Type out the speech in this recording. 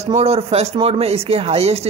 mode और fast mode में इसके हाईएस्ट